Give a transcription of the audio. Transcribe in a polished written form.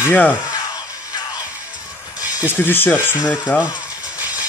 Viens. Qu'est-ce que tu cherches, mec, hein?